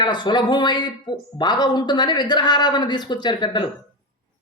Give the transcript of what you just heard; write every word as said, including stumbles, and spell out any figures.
చాలా సులభమై బాగా ఉంటుందని విగ్రహారాధన తీసుకొచ్చారు పెద్దలు.